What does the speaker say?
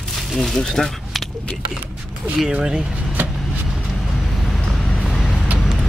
Usual stuff. Get your gear ready.